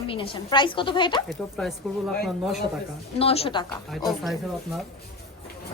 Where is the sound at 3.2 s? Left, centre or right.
Left.